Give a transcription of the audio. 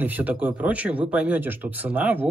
и все такое прочее, вы поймете, что цена, в